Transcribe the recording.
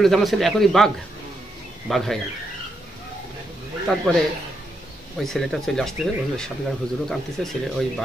আমার ছেলে এখনই বাঘ বাঘ হয়ে গেল। তারপরে ওই ছেলেটা চলে আসতেছে হুজুরের সামনে, হুজুরও কাঁদতেছে, ছেলে ওই।